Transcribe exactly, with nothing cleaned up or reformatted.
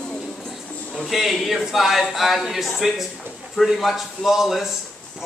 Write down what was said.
Okay, year five and year six, pretty much flawless.